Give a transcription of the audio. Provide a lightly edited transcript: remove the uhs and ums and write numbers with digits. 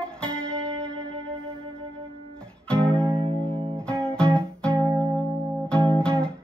(no speech)